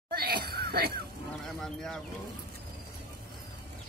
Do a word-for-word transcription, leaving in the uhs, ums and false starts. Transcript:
Man eman niago.